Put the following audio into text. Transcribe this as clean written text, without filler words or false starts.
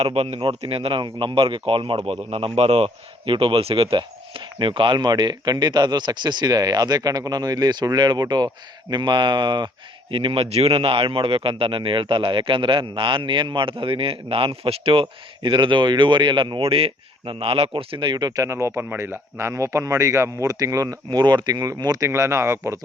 ಬಂದು ನೋಡ್ತೀನಿ ಅಂದರೆ ನನ್ನ ನಂಬರ್ಗೆ ಕಾಲ್ ಮಾಡ್ಬೋದು. ನನ್ನ ನಂಬರು ಯೂಟ್ಯೂಬಲ್ಲಿ ಸಿಗುತ್ತೆ, ನೀವು ಕಾಲ್ ಮಾಡಿ. ಖಂಡಿತ ಅದು ಸಕ್ಸಸ್ ಇದೆ. ಯಾವುದೇ ಕಾರಣಕ್ಕೂ ನಾನು ಇಲ್ಲಿ ಸುಳ್ಳು ಹೇಳ್ಬಿಟ್ಟು ನಿಮ್ಮ ಜೀವನನ ಹಾಳು ಮಾಡಬೇಕಂತ ನಾನು ಹೇಳ್ತಾ ಇಲ್ಲ. ಯಾಕಂದರೆ ನಾನು ಏನು ಮಾಡ್ತಾಯಿದ್ದೀನಿ, ನಾನು ಫಸ್ಟು ಇದರದ್ದು ಇಳುವರಿ ಎಲ್ಲ ನೋಡಿ, ನಾನು 4 ವರ್ಷದಿಂದ YouTube channel open ಮಾಡಿಲ್ಲ. ನಾನು ಓಪನ್ ಮಾಡಿ ಈಗ 3 ತಿಂಗಳು, 3.5 ತಿಂಗಳು, 3 ತಿಂಗಳೇನೋ ಆಗಕ್ಕೆ ಬರ್ತದೆ.